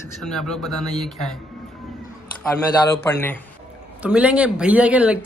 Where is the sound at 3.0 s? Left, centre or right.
Centre.